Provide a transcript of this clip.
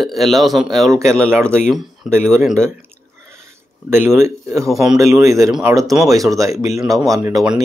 എല്ലാ ദിവസവും all Kerala എല്ലായിടത്തേക്കും delivery ഉണ്ട്. ഹോം ഡെലിവറി ചെയ്ത് തരും. അവിടെ എത്തുമ്പോൾ പൈസ കൊടുത്താൽ ബില്ലുണ്ടാവും, വാറണ്ടി ഉണ്ടാവും. 1.